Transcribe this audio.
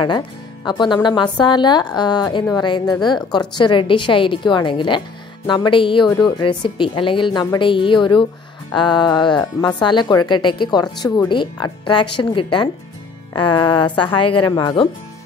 അപ്പോൾ നമ്മുടെ മസാല എന്ന് പറയുന്നത് കുറച്ച് റെഡിഷ് ആയിരിക്കുവാണെങ്കിൽ നമ്മുടെ ഈ ഒരു റെസിപ്പി അല്ലെങ്കിൽ നമ്മുടെ ഈ ഒരു മസാല കൊഴുക്കട്ടയ്ക്ക് കുറച്ചുകൂടി അട്രാക്ഷൻ കിട്ടാൻ സഹായകരമാകും.